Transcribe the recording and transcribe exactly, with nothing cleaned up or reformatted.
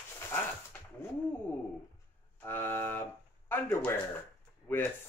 Ah, ooh. Um, underwear with